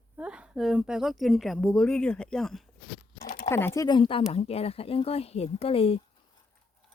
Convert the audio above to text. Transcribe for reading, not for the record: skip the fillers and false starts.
เดินไปก็กินแต่บลูเบอร์รี่ด้วยค่ะยัง ขณะที่เดินตามหลังแกแล้วค่ะยังก็เห็นก็เลย